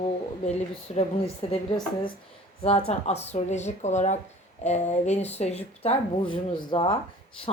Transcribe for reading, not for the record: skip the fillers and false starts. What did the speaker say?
Bu belli bir süre bunu hissedebilirsiniz. Zaten astrolojik olarak Venüs ve Jüpiter burcunuzda.